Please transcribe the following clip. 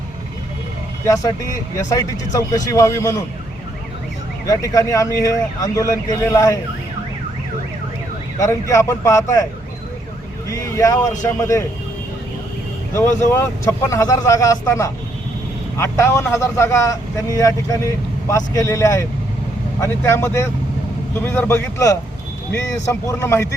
त्यासाठी SITची चौकशी व्हावी म्हणून या ठिकाणी आम्ही हे आंदोलन केलेलं आहे. कारण की आपण पाहताय की या वर्षामध्ये जवळजवळ 56,000 जागा असताना 58,000 जागा त्यांनी या ठिकाणी पास केलेल्या आहेत. आणि त्यामध्ये तुम्ही जर बघितलं, मी संपूर्ण माहिती.